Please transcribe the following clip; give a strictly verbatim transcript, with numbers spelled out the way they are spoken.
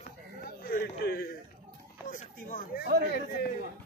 ओ Shaktimaan.